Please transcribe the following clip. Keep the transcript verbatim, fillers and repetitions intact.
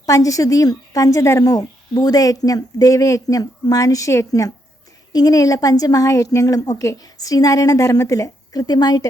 പഞ്ചശുദ്ധിയും പഞ്ചധർമ്മവും ഭൂതയജ്ഞം, ദേവയജ്ഞം, മാനുഷ്യയജ്ഞം ഇങ്ങനെയുള്ള പഞ്ചമഹായജ്ഞങ്ങളും ഒക്കെ ശ്രീനാരായണ ധർമ്മത്തിൽ കൃത്യമായിട്ട്.